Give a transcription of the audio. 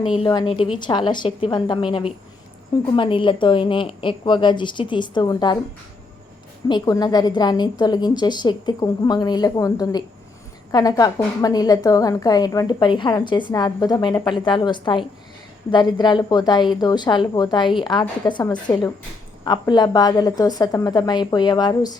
నీళ్ళు అనేటివి చాలా శక్తివంతమైనవి. కుంకుమ నీళ్ళతోనే ఎక్కువగా దిష్టి తీస్తూ ఉంటారు. మీకున్న దరిద్రాన్ని తొలగించే శక్తి కుంకుమ నీళ్ళకు ఉంటుంది. కనుక కుంకుమ నీళ్ళతో కనుక ఎటువంటి పరిహారం చేసినా అద్భుతమైన ఫలితాలు వస్తాయి. దరిద్రాలు పోతాయి, దోషాలు పోతాయి, ఆర్థిక సమస్యలు, అప్పుల బాధలతో సతమతమైపోయేవారు.